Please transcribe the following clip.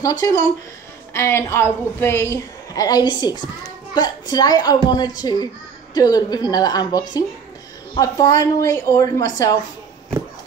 Not too long, and I will be at 86. But today I wanted to do a little bit of another unboxing. I finally ordered myself.